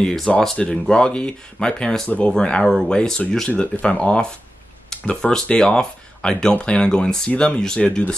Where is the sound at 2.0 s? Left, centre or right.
Left.